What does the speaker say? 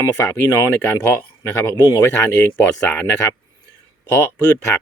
มาฝากพี่น้องในการเพาะนะครับผักบุ้งเอาไว้ทานเองปลอดสารนะครับ เพาะพืชผัก